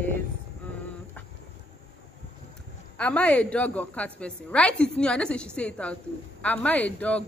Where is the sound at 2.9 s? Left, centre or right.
Centre.